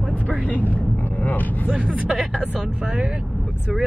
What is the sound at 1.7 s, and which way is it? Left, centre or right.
Speech, centre.